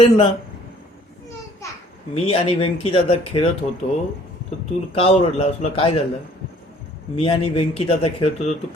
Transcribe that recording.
ना. मी आणि व्यंकी दादा खेळत होतो तर तू का ओरडला? तुला काय झालं? मी आणि व्यंकी दादा खेळत होतो, तू.